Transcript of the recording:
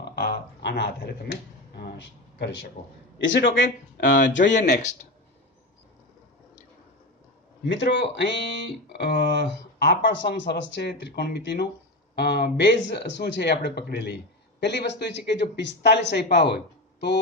આના આધારે તમે કરી શકો. Is it okay? જોઈએ નેક્સ્ટ. મિત્રો, અહીં આ પણ સમ સરસ છે ત્રિકોણમિતિનો. બેઝ શું છે એ આપણે પકડી લઈએ. પહેલી વસ્તુ એ છે કે જો 45 આપ્યા હોય તો